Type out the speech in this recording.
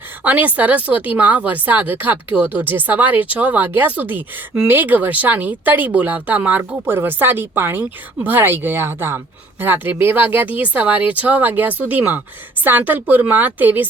અને સરસ્વતીમાં વરસાદ ખાબક્યો હતો, જે સવારે 6 વાગ્યા સુધી મેઘવર્ષાની તડી બોલાવતા માર્ગો પર વરસાદી પાણી ભરાઈ ગયા હતા. રાત્રે 2 વાગ્યાથી સવારે 6 વાગ્યા સુધીમાં સાંતલપુરમાં 23.